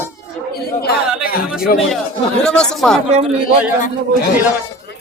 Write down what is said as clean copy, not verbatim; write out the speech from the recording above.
இலவசமா?